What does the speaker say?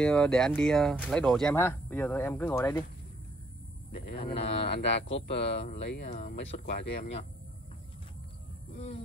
Để anh đi lấy đồ cho em ha. Bây giờ thôi em cứ ngồi đây đi. Để anh ra cốp lấy mấy suất quà cho em nha. Ừ.